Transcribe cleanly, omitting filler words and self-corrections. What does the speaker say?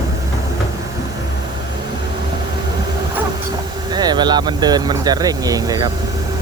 เวลามันเดินมันจะเร่งเองเลยครับ